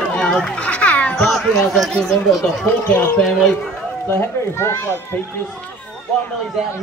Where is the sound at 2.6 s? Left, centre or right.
Left.